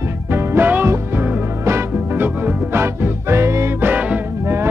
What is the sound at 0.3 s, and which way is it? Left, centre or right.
Music, right.